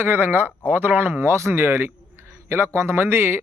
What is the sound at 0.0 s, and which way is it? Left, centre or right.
Speech, right.